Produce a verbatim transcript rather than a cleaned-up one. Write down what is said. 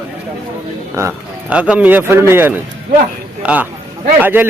ആ, അതൊക്കെ മിയ ഫുൽ മിയാണ്. ആ. അജൽ.